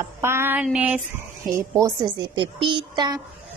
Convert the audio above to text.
Panes, postres de pepita.